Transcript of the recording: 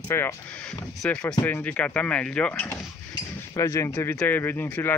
Però se fosse indicata meglio la gente eviterebbe di infilare.